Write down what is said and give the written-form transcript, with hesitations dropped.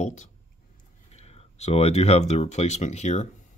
So I do have the replacement here.